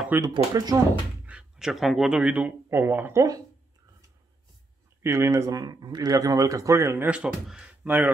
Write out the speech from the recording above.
Ako idu poprečno, znači ako vam glodovi idu ovako, ili ne znam, ili ako ima velika kvrga ili nešto, najvjerojatnije.